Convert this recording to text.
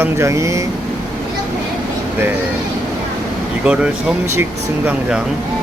승강장이 네, 이거를 섬식 승강장.